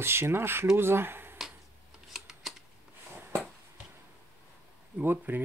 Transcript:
Толщина шлюза. Вот примерно.